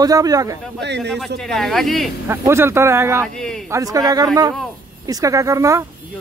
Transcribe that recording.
हो जा जाके। नहीं, बच्चे रहेगा जी। वो चलता रहेगा। और इसका क्या करना, इसका क्या करना?